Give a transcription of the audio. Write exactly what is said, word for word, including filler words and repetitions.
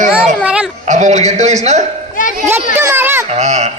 ஏழு மரம். அப்ப உங்களுக்கு எட்டு வயசுனா? எட்டு மரம். ஆ.